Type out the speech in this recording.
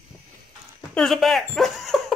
There's a bat!